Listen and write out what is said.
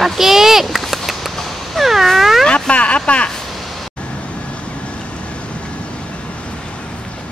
ปักกิ่ง อ้าปากอ้าปาก